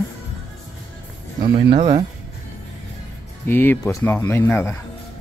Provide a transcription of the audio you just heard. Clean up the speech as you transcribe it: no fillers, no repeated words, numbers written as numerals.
No, no hay nada. Y pues no, no hay nada.